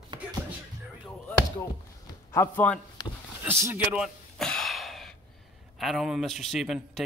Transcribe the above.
There we go. Let's go. Have fun. This is a good one. At home with Mr. Sieben. Take